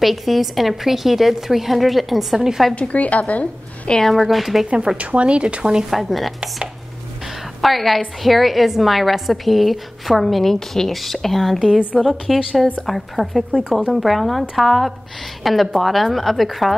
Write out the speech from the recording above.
Bake these in a preheated 375-degree oven, and we're going to bake them for 20 to 25 minutes. All right guys, here is my recipe for mini quiche, and these little quiches are perfectly golden brown on top, and the bottom of the crust